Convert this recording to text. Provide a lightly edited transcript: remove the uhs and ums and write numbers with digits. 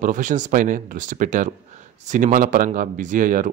Professions పైనే దృష్టి పెట్టారు. సినిమాల పరంగా బిజీ అయ్యారు.